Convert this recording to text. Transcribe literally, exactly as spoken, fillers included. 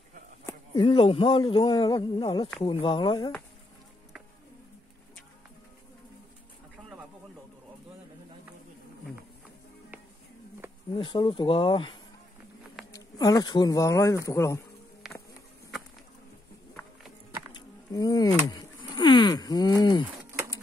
In lo hma lu dong a la chhun wang lai a. Ni salu tu ga a la chhun wang lai lu tu lo. Um um.